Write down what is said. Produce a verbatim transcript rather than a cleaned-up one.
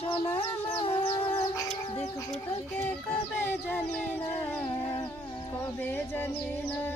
সোনা মা, দেখবো তোকে কবে জানি না, কবে জানি না।